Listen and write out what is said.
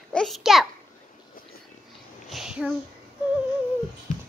Let's go.